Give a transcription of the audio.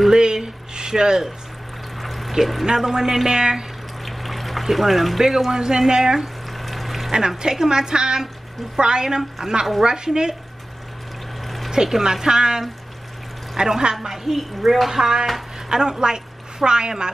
Delicious. Get another one in there. Get one of them bigger ones in there. And I'm taking my time frying them. I'm not rushing it. Taking my time. I don't have my heat real high. I don't like frying my